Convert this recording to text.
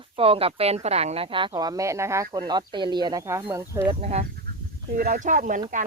ฟองกับแฟนฝรั่งนะคะ ของอาแม่นะคะ คนออสเตรเลียนะคะ เมืองเพิร์ธนะคะ คือเราชอบเหมือนกัน